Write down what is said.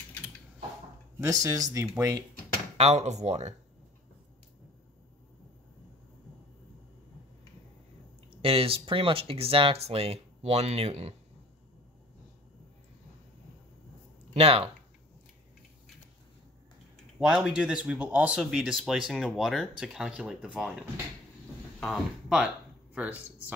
This is the weight out of water. It is pretty much exactly 1 Newton. Now, while we do this, we will also be displacing the water to calculate the volume. But first, let's